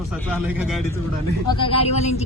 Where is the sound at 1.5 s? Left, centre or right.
Centre.